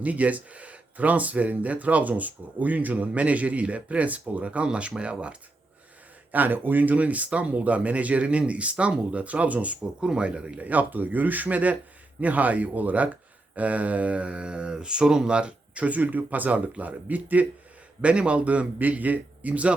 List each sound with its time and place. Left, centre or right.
0.0 s speech: right
6.3 s speech: right
10.6 s speech: right